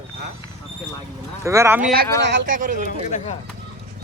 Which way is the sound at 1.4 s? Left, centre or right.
Centre.